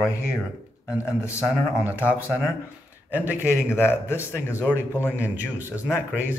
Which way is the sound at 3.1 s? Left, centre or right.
Right.